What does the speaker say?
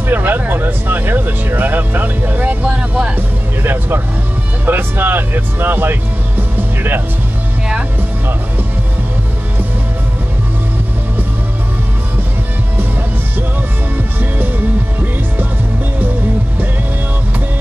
Be a red one. It's not here this year. I haven't found it yet. Red one of what? Your dad's car. But it's not like your dad's. Yeah. Uh-uh.